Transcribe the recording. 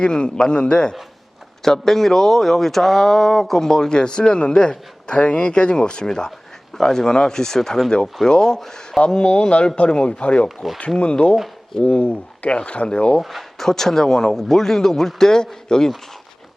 여기는 맞는데, 자, 백미러 여기 조금 뭐 이렇게 쓸렸는데 다행히 깨진 거 없습니다. 까지거나 기스 다른 데 없고요. 앞문 날파리 모기 파리 없고 뒷문도 오 깨끗한데요. 터치 한 자국 하나 없고 몰딩도 물때 여기.